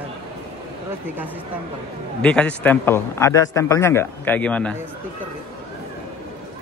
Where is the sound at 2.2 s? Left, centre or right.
Centre.